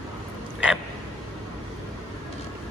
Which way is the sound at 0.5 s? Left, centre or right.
Centre.